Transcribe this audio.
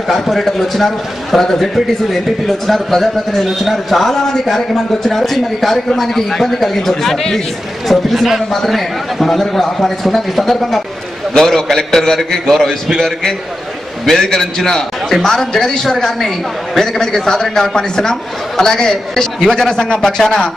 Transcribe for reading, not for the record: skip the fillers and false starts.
కార్పొరేటర్లు వచ్చినారు, తర్వాత జెడ్పీటీసీలు, ఎంపీపీలు వచ్చినారు, ప్రజాప్రతినిధులు వచ్చినారు, చాలా మంది కార్యక్రమానికి వచ్చినారు. మరి కార్యక్రమానికి ఇబ్బంది కలిగించొద్దు sir, please. So పిలిచిన వాళ్ళని మాత్రమే మనందరం కూడా ఆహ్వానించుకుందాం. ఈ సందర్భంగా గౌరవ కలెక్టర్ గారికి, గౌరవ ఎస్పీ గారికి, వేదిక నుంచి శ్రీ మారం జగదీశ్వర్ గారిని వేదిక మీదకి సాదరంగా ఆహ్వానిస్తున్నాం. అలాగే యువజన సంఘం పక్షాన.